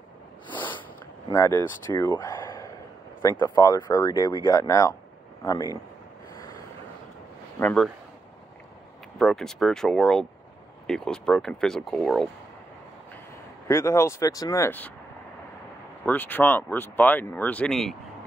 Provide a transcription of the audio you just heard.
And that is to thank the Father for every day we got now. I mean, remember, broken spiritual world equals broken physical world. Who the hell's fixing this? Where's Trump? Where's Biden? Where's any